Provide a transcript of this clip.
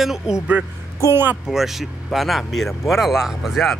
Uber com a Porsche Panamera. Bora lá, rapaziada.